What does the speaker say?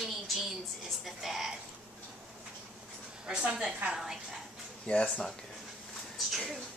Skinny jeans is the fad. Or something kind of like that. Yeah, that's not good. It's true.